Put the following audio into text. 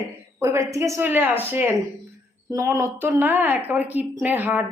ওই বাড়ি থেকে চলে আসেন। ননদ তো না একেবারে কিপনে হাট।